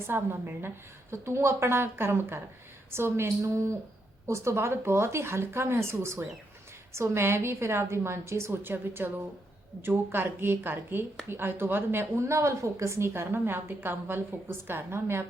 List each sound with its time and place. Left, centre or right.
0.1 s a woman's voice: right